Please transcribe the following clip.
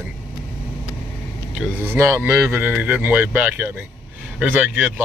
Because it's not moving and he didn't wave back at me. There's that good